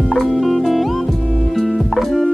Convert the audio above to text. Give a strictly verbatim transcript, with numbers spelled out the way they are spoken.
(no speech)